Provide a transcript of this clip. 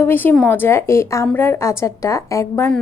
বেশি মজা এই আমড়ার আচারটা একবার।